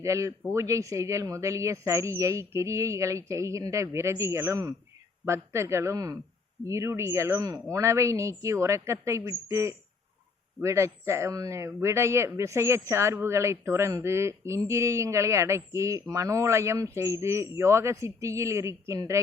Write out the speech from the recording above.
பூஜை செய்தல் முதலிய சரியை கிரியைகளை செய்கின்ற விரதிகளும் பக்தர்களும் இருடிகளும் உணவை நீக்கி உறக்கத்தை விட்டு விஷய சார்புகளை துறந்து இந்திரியங்களை அடக்கி மனோலயம் செய்து யோக சித்தியில் இருக்கின்ற.